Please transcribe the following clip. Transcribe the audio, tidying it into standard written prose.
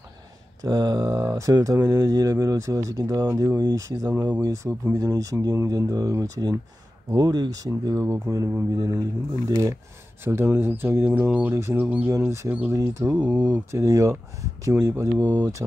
자, 설탕 에너지 레벨을 저하시킨다. 뇌의 시상하부에서 분비되는 신경전달 물질인 오렉신 배가 고프면 분비되는 이런 건데, 설탕을 섭취하게 되면 오렉신을 분비하는 세포들이 더욱 억제되어 기운이 빠지고.